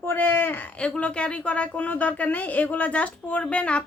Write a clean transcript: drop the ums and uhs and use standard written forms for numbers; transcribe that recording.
পরে এগুলো ক্যারি করার কোনো দরকার নেই, এগুলো জাস্ট পরবেন।